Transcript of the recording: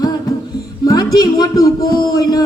હતું. માથી મોટું કોઈ ન.